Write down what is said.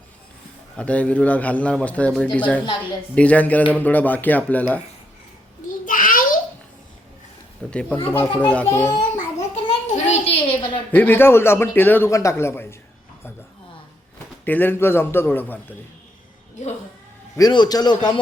आता हे विरूला घालणार मस्त, यामध्ये डिझाईन लागलं. डिझाईन करायचं पण थोडं बाकी आहे आपल्याला, तर ते पण तुम्हाला पुढे दाखवेन. विरू, इथे हे मला वाटतं. हे मी काय बोलतो, आपण टेलर दुकान टाकलं पाहिजे आता. टेलरिंग तुला जमतं थोडंफार तरी. घेऊ. वीरू, चलो काम.